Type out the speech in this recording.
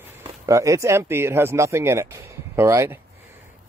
It's empty. It has nothing in it, all right?